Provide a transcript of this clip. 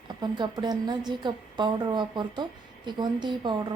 आपण कपड्यांना जी पावडर वापरतो ती कोणतीही पावडर.